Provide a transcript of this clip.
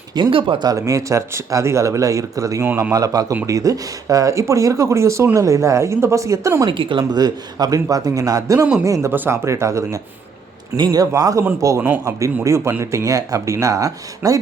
எங்கே பார்த்தாலுமே சர்ச் அதிக அளவில் இருக்கிறதையும் நம்மளால் பார்க்க முடியுது. இப்படி இருக்கக்கூடிய சூழ்நிலையில் இந்த பஸ் எத்தனை மணிக்கு கிளம்புது அப்படின்னு பார்த்தீங்கன்னா, தினமுமே இந்த பஸ் ஆப்ரேட் ஆகுதுங்க. நீங்கள் வாகமன் போகணும் அப்படின்னு முடிவு பண்ணிட்டீங்க அப்படின்னா நைட்